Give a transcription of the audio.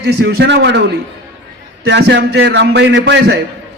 जी शिवसेना वाढवली ते असे आमचे रामभाई नेपाळे साहेब.